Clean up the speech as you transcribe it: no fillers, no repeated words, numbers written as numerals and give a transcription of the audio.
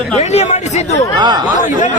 ಹೇಳಿ ಮಾಡಿಸಿದ್ದು.